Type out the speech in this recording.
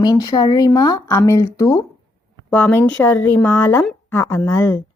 மின் ஷர்ரி மா அமில்து வ மின் ஷர்ரி மா லம் அஅமல்.